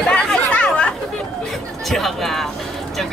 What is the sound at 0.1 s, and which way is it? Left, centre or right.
Chatter, centre.